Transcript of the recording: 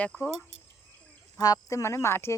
দেখো ভাবতে মানে মাঠে।